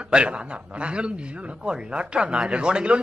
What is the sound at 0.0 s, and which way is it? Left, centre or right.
Speech, right.